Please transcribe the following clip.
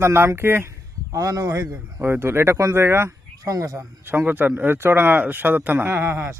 আপনার নাম কি? আমার নাম ওহিদুল। ওহিদুল। এটা কোন জায়গা? সঙ্গস্থান। শঙ্করচাঁদ, চুয়াডাঙ্গা সদর থানা। হ্যাঁ হ্যাঁ হ্যাঁ।